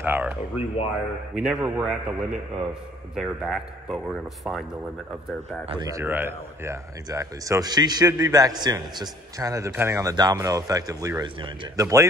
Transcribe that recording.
Power. A rewire. We never were at the limit of their back, but we're gonna find the limit of their back. I think you're right. Power. Yeah, exactly. So she should be back soon. It's just kind of depending on the domino effect of Leroy's new engine. The blade